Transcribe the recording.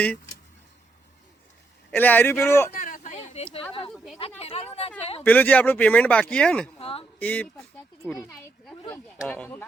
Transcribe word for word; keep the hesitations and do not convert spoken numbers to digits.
એટલે આર્યું પેલું પેલું જે આપણું પેમેન્ટ બાકી હે ને, એ પૂરું. હા.